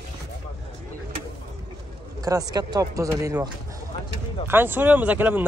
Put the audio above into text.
Kraska top-toza deyilmoqda. Qancha so'rayapmiz akalar bu?